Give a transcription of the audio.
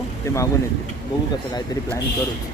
ते मागून येतील. बघू कसं काहीतरी प्लॅन करू.